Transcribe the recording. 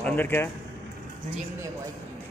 अंदर क्या है? जिम देखो भाई।